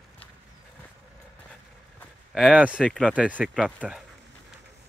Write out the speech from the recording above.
Elle s'éclate, elle s'éclate.